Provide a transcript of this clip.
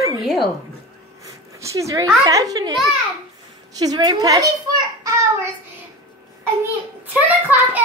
You. She's very passionate. Mad. She's very passionate. 24 hours. I mean, 10 o'clock.